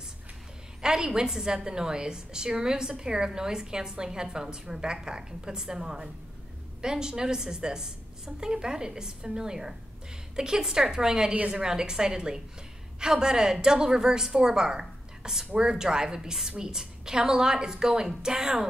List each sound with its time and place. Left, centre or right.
0.8 s a woman's voice: centre
11.6 s a woman's voice: centre